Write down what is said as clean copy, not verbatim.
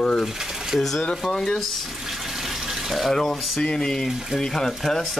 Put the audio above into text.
Or is it a fungus? I don't see any kind of pest.